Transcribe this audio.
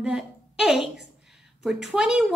The eggs for 21.